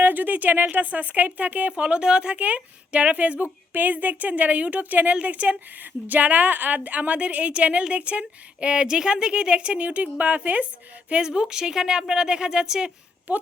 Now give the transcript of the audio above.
যদি চ্যানেলটা সাবস্ক্রাইব থাকে, ফলো দেওয়া থাকে, যারা ফেসবুক পেজ দেখছেন, যারা ইউটিউব চ্যানেল দেখছেন, যারা আমাদের এই চ্যানেল দেখছেন, যেখান থেকেই দেখছেন ইউটিউব বা ফেসবুক, সেখানে আপনারা দেখা যাচ্ছে।